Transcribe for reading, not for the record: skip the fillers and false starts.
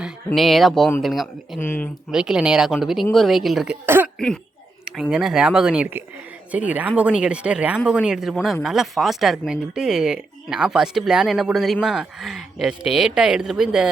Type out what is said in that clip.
நேராக போக முடியுங்க. வெஹிக்கிளை நேராக கொண்டு போயிட்டு இங்கே ஒரு வெஹிக்கிள் இருக்குது. இங்கன்னா ரேம்பகோனி இருக்குது. சரி, ரேம்பகோனி கிடச்சிட்டு ரேம்பகோனி எடுத்துகிட்டு போனால் நல்லா ஃபாஸ்ட்டாக இருக்குமேன்னு சொல்லிட்டு நான் ஃபஸ்ட்டு பிளான் என்ன போட்டேன் தெரியுமா? ஸ்டேட்டாக எடுத்துகிட்டு போய் இந்த.